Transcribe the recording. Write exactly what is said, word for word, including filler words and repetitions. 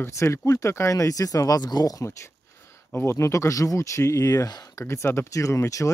Цель культа Каина, естественно, вас грохнуть. Вот, но только живучий и, как говорится, адаптируемый человек.